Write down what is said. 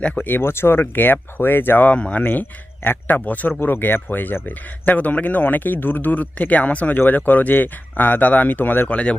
দেখো, এবছর গ্যাপ হয়ে যাওয়া মানে একটা বছর পুরো গ্যাপ হয়ে যাবে। দেখো, তোমরা কিন্তু অনেকেই দূর দূর থেকে আমার সঙ্গে যোগাযোগ করো যে দাদা আমি তোমাদের কলেজে।